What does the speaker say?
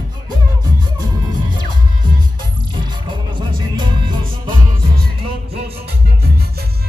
Todos los brasilocos, todos los brasilocos.